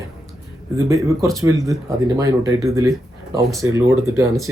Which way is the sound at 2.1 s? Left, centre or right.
Centre.